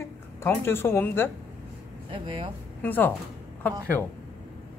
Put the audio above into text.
다음 주에 수업 없는데? 네, 왜요? 행사, 합표.